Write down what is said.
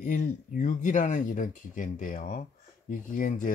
16이라는 이런 기계인데요. 이 기계 이제